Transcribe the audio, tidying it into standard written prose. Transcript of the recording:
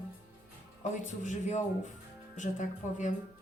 Ojców żywiołów, że tak powiem.